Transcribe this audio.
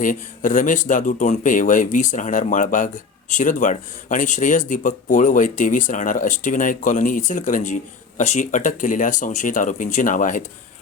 रमेश दादू टोणपे वय 20 राहणार माळबाग शिरदवाड आणि श्रेयस दीपक पोळ वय 23 राहणार अष्टविनायक कॉलनी इचलकरंजी अशी अटक केलेल्या संशयित आरोपींची नावं आहेत.